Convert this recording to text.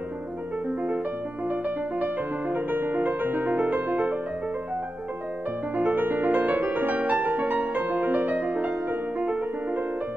(no speech)